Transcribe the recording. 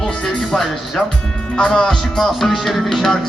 Bol sevgi paylaşacağım. Ama Aşık Mahsuni Şerif'in şarkısı.